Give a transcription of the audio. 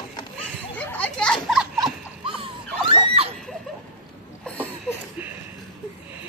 If I can.